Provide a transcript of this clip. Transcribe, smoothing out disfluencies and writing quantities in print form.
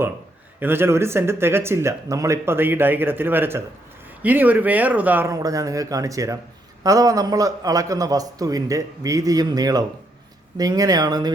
എന്ന് വെച്ചാൽ 1 സെൻറ്റ് തികച്ചില്ല നമ്മളിപ്പോൾ ഈ ഡയഗ്രത്തിൽ വരച്ചത്. ഇനി ഒരു വേറൊരു ഉദാഹരണം കൂടെ ഞാൻ നിങ്ങൾക്ക് കാണിച്ചു തരാം. അഥവാ നമ്മൾ അളക്കുന്ന വസ്തുവിന്റെ വീതിയും നീളവും ഇതിങ്ങനെയാണെന്ന്.